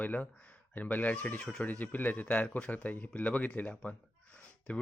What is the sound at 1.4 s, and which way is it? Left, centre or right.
Speech, centre.